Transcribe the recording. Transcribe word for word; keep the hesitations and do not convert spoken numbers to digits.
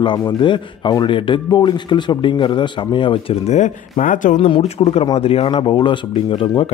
இல்லாமல் வந்து அவங்களுடைய death bowling skills அப்படிங்கிறத செமையாக வச்சுருந்து மேட்சை வந்து முடிச்சு கொடுக்குற மாதிரியான பவுலர்ஸ் அப்படிங்கிறவங்க.